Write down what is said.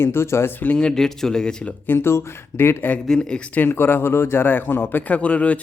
কিন্তু choice ফিলিংয়ের date চলে গেছিলো, কিন্তু ডেট একদিন এক্সটেন্ড করা হলো। যারা এখন অপেক্ষা করে রয়েছে।